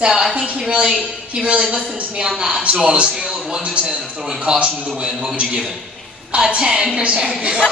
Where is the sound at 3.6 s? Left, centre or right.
Right.